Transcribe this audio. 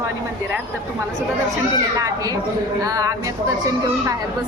भवानी मंदिरात, तर तुम्हाला सुद्धा दर्शन दिलेलं आहे. आम्ही आता दर्शन घेऊन बाहेर.